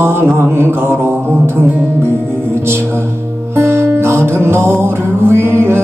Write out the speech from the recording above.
환한 가로등 밑에 나는 너를 위해.